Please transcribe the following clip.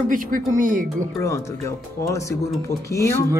Um biscuit comigo. Pronto, Guel, cola, segura um pouquinho.